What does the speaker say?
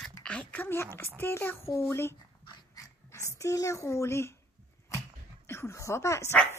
Ej, kom her. Stille, roligt. Stille, roligt. Hun hopper altså.